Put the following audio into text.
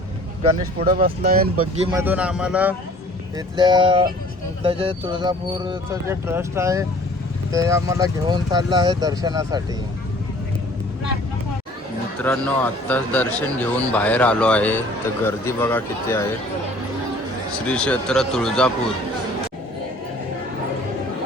गणेश पुढं बसला आहे आणि बग्गीमधून आम्हाला इथलं जे तुळजापूरचं जे ट्रस्ट आहे ते आम्हाला घेऊन चाललं आहे दर्शनासाठी. मित्रांनो, आत्ताच दर्शन घेऊन बाहेर आलो आहे, तर गर्दी बघा किती आहे. श्री क्षेत्र तुळजापूर.